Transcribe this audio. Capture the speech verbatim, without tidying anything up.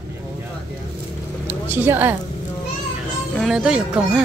Chị cho à, nó tôi có cổng ha.